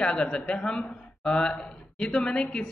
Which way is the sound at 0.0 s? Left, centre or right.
Centre.